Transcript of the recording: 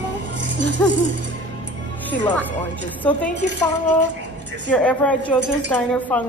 She loves oranges. So thank you, Fanga. If you're ever at JoJo's Diner, Fanga